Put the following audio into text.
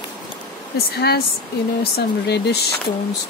This has, you know, some reddish tones.